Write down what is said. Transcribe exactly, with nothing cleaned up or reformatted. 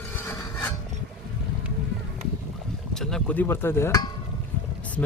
ಚೆನ್ನಾಗಿ ಕುದಿ ಬರ್ತಾಯಿದೆ.